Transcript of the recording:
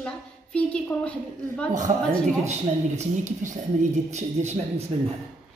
فين كيكون واحد ال bâtiment. واخا، على ديك الشمع اللي قلتي لي، كيفاش العملية ديال الشمع بالنسبة للنحل؟